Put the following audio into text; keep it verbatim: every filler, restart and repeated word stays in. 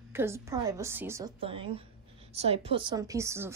'Cause privacy's a thing. So I put some pieces of